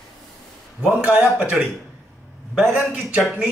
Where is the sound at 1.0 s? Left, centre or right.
Centre.